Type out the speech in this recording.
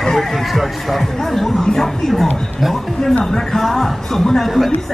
Wait till he starts talking. ห้างหัวหินช้อปปิ้งมอลล์ลดกระหน่ำราคาสมนาคุณพิเศ